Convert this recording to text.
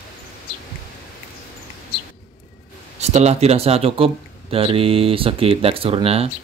Setelah dirasa cukup dari segi teksturnya,